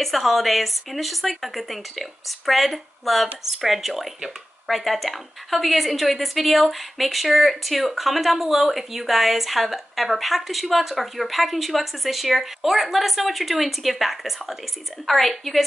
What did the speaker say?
It's the holidays and it's just like a good thing to do. Spread love, spread joy. Yep. Write that down. Hope you guys enjoyed this video. Make sure to comment down below if you guys have ever packed a shoebox or if you are packing shoeboxes this year, or let us know what you're doing to give back this holiday season. All right, you guys.